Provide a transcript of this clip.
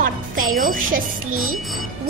Ferociously.